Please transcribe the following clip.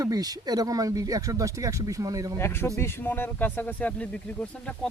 20 এরকম আমি 110 থেকে 120 মন এরকম। 120 মনের কাছাকাছি আপনি বিক্রি করছেন। এটা কত?